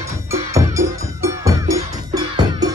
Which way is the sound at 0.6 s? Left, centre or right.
Centre.